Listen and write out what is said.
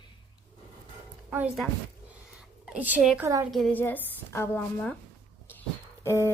O yüzden şeye kadar geleceğiz ablamla.